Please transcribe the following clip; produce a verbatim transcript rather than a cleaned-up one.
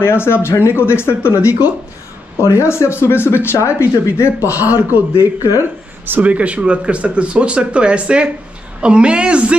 यहाँ से आप झरने को देख सकते हो, नदी को, और यहाँ से आप सुबह सुबह चाय पीते पीते पहाड़ को देखकर सुबह का शुरुआत कर सकते हो। सोच सकते हो ऐसे अमेजिंग।